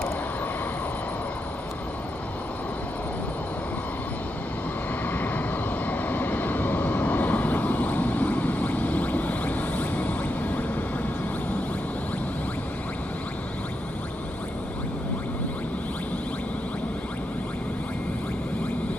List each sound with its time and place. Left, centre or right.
5.0 s vehicle: left